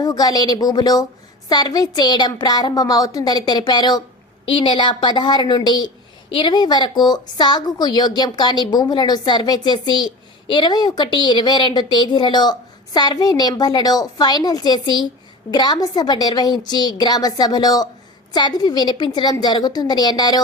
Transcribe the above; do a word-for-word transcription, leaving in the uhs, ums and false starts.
అనువుగా లేని భూములు సర్వే చేయడం ప్రారంభమవుతుందని తెలిపారు. ఈ నెల పదహారు నుండి ఇరవై వరకు సాగుకు యోగ్యం కాని భూములను సర్వే చేసి ఇరవై ఒకటి, ఇరవై రెండు తేదీలలో సర్వే నెంబర్లను ఫైనల్ చేసి గ్రామసభ నిర్వహించి గ్రామ సభలో చదివి వినిపించడం జరుగుతుందని అన్నారు.